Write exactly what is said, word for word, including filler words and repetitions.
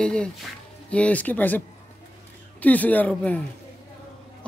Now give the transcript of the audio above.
ये ये इसके पैसे तीस हज़ार रुपये हैं।